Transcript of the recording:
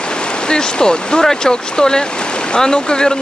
Ты что, дурачок, что ли? А ну-ка вернуть.